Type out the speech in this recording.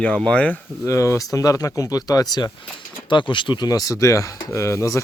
Має стандартна комплектація. Також тут у нас іде на.